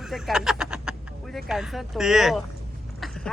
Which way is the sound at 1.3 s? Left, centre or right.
Centre.